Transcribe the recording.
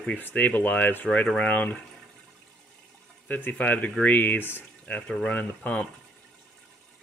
We've stabilized right around 55 degrees after running the pump.